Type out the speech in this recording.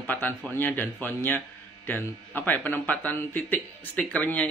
Penempatan fontnya dan apa ya, penempatan titik stikernya.